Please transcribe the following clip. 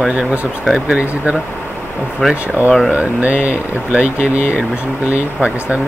हमारे चैनल को सब्सक्राइब करें। इसी तरह फ्रेश और नए अप्लाई के लिए, एडमिशन के लिए पाकिस्तान में।